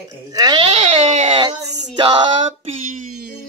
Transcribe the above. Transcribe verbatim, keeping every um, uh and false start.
Eh, Stompy!